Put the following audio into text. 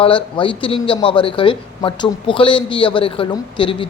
வைத்திலிங்கம் அவர்கள் மற்றும் புகழேந்தி அவர்களும் தெரிவித்துள்ளனர்.